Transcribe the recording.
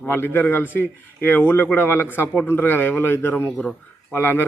వాళ్ళిద్దరు కలిసి ఇక ఊళ్ళో కూడా వాళ్ళకి సపోర్ట్ ఉంటారు కదా, ఎవరో ఇద్దరు ముగ్గురు వాళ్ళందరూ.